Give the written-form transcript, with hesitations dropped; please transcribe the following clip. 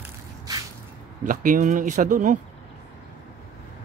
Laki yung isa doon, oh.